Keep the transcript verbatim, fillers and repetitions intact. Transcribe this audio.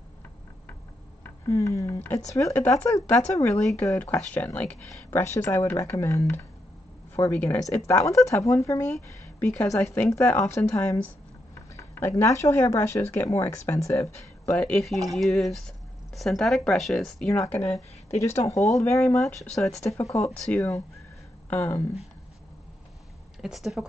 Hmm. It's really, that's a, that's a really good question. Like brushes I would recommend for beginners. It's, that one's a tough one for me because I think that oftentimes like natural hair brushes get more expensive, but if you use synthetic brushes, you're not gonna, they just don't hold very much, so it's difficult to, um, it's difficult.